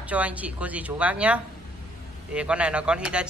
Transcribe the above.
Cho anh chị cô dì chú bác nhé. Thì con này là con Hitachi.